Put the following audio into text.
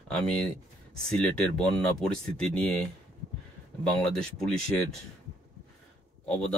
আমি সিলেটের বন্যা পরিস্থিতি নিয়ে বাংলাদেশ পুলিশের অবদান।